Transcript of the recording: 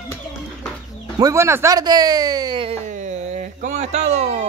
Muy buenas tardes. ¿Cómo han estado?